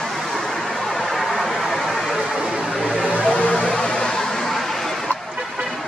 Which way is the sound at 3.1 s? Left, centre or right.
Left.